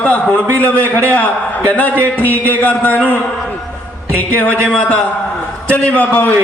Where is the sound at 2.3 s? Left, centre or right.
Left.